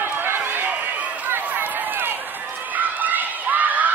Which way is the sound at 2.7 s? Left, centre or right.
Right.